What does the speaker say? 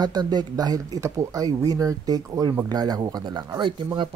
Lahat ng deck dahil ito po ay winner take all, maglalaro ka na lang. Alright, yung mga